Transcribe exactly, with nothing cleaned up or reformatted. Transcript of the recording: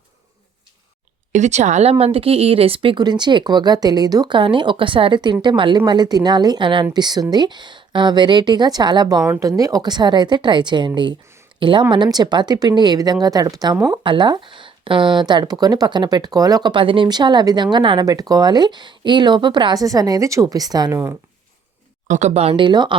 ఇది చాలామందికి ఈ రెసిపీ గురించి ఎక్కువగా తెలియదు, కానీ ఒకసారి తింటే మళ్ళీ మళ్ళీ తినాలి అని అనిపిస్తుంది. వెరైటీగా చాలా బాగుంటుంది. ఒకసారి అయితే ట్రై చేయండి. ఇలా మనం చపాతీ పిండి ఏ విధంగా తడుపుతామో అలా తడుపుకొని పక్కన పెట్టుకోవాలి. ఒక పది నిమిషాలు ఆ విధంగా నానబెట్టుకోవాలి. ఈ లోపు ప్రాసెస్ అనేది చూపిస్తాను. ఒక బాండీలో